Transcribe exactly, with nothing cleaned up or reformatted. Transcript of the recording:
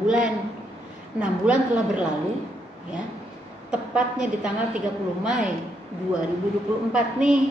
Bulan. enam bulan telah berlalu, ya. Tepatnya di tanggal tiga puluh Mei dua ribu dua puluh empat nih.